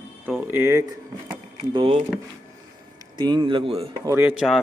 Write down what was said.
तो 1 2 3 लगभग, और ये 4।